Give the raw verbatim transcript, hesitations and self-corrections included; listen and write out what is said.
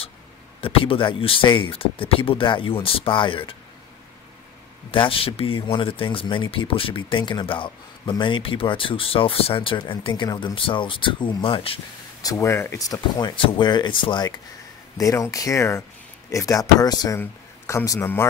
The people that you saved, the people that you inspired. That should be one of the things many people should be thinking about. But many people are too self-centered and thinking of themselves too much to where it's the point to where it's like they don't care if that person comes in the market.